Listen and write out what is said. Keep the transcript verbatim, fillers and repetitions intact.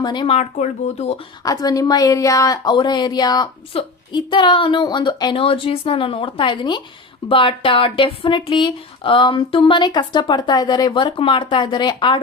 ಮನೆ ಮಾಡ್ಕೊಳ್ಬೋದು ಅಥವಾ ನಿಮ್ಮ ಏರಿಯಾ ಅವರ ಏರಿಯಾ ಸೊ ಈ ಥರ ಅನ್ನೋ ಒಂದು ಎನರ್ಜೀಸ್ನ ನಾನು ನೋಡ್ತಾ ಇದ್ದೀನಿ ಬಟ್ ಡೆಫಿನೆಟ್ಲಿ ತುಂಬಾನೇ ಕಷ್ಟಪಡ್ತಾ ಇದ್ದಾರೆ ವರ್ಕ್ ಮಾಡ್ತಾ ಇದ್ದಾರೆ. ಹಾರ್ಡ್.